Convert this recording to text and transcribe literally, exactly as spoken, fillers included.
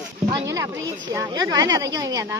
啊，你俩不是一起啊？要软点的，硬一点的。